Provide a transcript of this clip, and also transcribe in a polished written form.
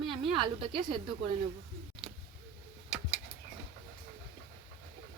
আমি আলুটাকে সেদ্ধ করে নেব।